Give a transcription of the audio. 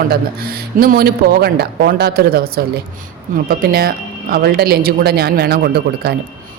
ഉണ്ടെന്ന്. ഇന്ന് മോന് പോകണ്ടാത്തൊരു ദിവസമല്ലേ. അപ്പം പിന്നെ അവളുടെ ലഞ്ചും കൂടെ ഞാൻ വേണം കൊണ്ട് കൊടുക്കാനും.